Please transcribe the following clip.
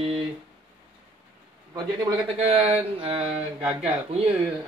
Projek ni boleh katakan gagal punya.